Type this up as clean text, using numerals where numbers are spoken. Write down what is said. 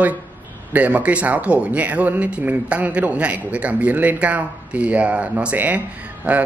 Để mà cây sáo thổi nhẹ hơn thì mình tăng cái độ nhạy của cái cảm biến lên cao thì nó sẽ.